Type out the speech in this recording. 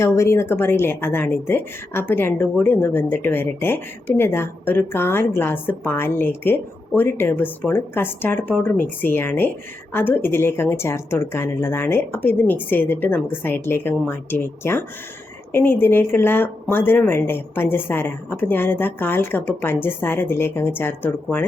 ചവ്വരി എന്നൊക്കെ പറയില്ലേ, അതാണിത്. അപ്പോൾ രണ്ടും കൂടി ഒന്ന് വെന്തിട്ട് വരട്ടെ. പിന്നെ ഇതാ ഒരു 1/4 ഗ്ലാസ് പാലിലേക്ക് 1 table spoon custard powder mix ചെയ്യാണ്. അതും ഇതിലേക്ക് അങ്ങ് ചേർത്ത് കൊടുക്കാനുള്ളതാണ്. അപ്പോൾ ഇത് മിക്സ് ചെയ്തിട്ട് നമുക്ക് സൈഡിലേക്ക് അങ്ങ് മാറ്റി വയ്ക്കാം. ഇനി ഇതിലേക്കുള്ള മധുരം വേണ്ടേ, പഞ്ചസാര. അപ്പോൾ ഞാനിതാ 1/4 കപ്പ് പഞ്ചസാര ഇതിലേക്ക് അങ്ങ് ചേർത്ത് കൊടുക്കുവാണ്.